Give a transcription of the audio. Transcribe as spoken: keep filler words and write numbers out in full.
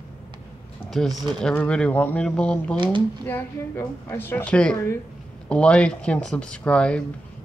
Does everybody want me to blow a balloon? Yeah, here you go. I stretched Okay. it for you. Like and subscribe.